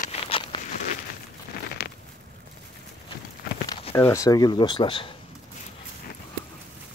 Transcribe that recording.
Evet sevgili dostlar.